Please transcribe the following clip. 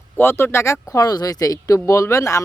কত টাকা খরচ হয়েছে একটু বলবেন।